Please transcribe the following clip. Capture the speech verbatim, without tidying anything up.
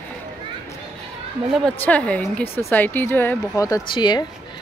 मतलब अच्छा है, इनकी सोसाइटी जो है बहुत अच्छी है।